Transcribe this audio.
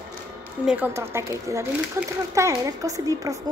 I miei contro te che ti dà i contro te, le cose di profumo.